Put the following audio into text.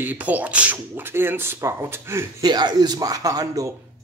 Pot, shoot, and spout. Here is my handle.